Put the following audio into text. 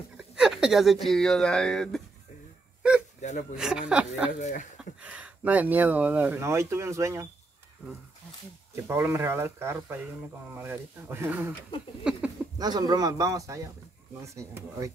Ya se chivió, David. Ya lo pusimos nervioso ya. No hay miedo, ¿verdad? No, hoy tuve un sueño. Que Pablo me regaló el carro para irme con Margarita. No son bromas, vamos allá. No sé, hoy.